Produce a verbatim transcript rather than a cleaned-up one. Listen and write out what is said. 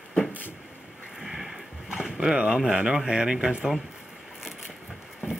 Hvor er det han her, da? Her en kan stå.